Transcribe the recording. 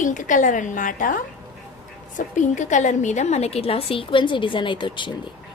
Pink colour అన్నమాట. So pink colour మీద మనకి ఇట్లా సీక్వెన్సీ డిజైన్ అయితే వచ్చింది.